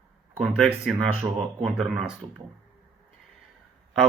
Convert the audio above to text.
В контексті нашого контрнаступу.